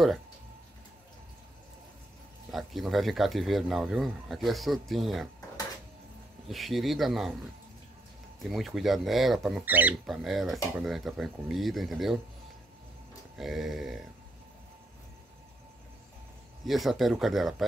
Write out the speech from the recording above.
Aqui não vai ficar cativeiro não, viu? Aqui é soltinha. Enxerida não. Tem muito cuidado nela para não cair em panela, assim, quando a gente tá fazendo comida, entendeu? E essa peruca dela?